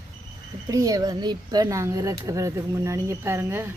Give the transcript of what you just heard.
இப்படியே வந்து இப்போ நாங்கள் இறக்க போகிறதுக்கு முன்னாடி இங்கே பாருங்கள்.